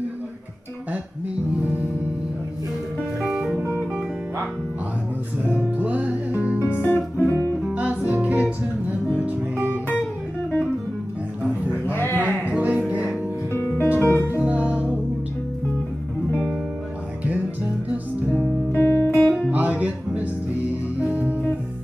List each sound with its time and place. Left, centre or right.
1.6 s music: right
5.5 s music: right
6.6 s music: left
7.7 s music: centre
11.9 s a sound: left
12.4 s music: centre
13.5 s music: left
14.4 s music: centre
18.3 s music: left
18.8 s music: left
19.5 s music: right
21.0 s music: centre